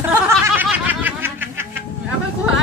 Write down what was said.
Ako kuha.